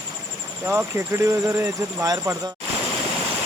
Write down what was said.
तेव्हा खेकडी वगैरे याच्यात बाहेर पडतात.